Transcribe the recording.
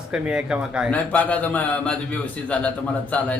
कमी आहे का मग काय? नाही, पाक आता माझं व्यवस्थित झालं, आता मला चालायला.